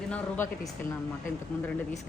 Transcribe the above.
నా రూబాకి తీసుకెళ్ళినా అనమాట. ఇంతకుముందు రెండు.